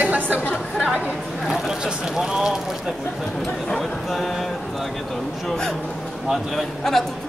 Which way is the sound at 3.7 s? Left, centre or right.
Centre.